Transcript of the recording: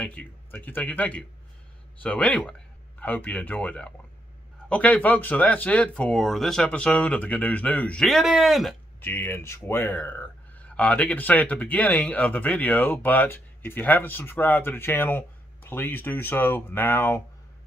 Thank you. Thank you, thank you, thank you. So anyway, hope you enjoyed that one. Okay, folks, so that's it for this episode of the Good News News. GNN, GN Square. I didn't get to say at the beginning of the video, but if you haven't subscribed to the channel, please do so now.